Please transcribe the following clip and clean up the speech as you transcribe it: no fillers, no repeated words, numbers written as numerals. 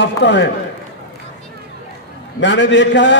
याफ्ता हैं। मैंने देखा है।